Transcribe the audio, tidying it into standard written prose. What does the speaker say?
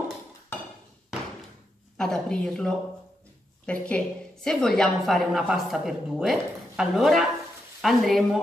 Ad aprirlo, perché se vogliamo fare una pasta per due, allora andremo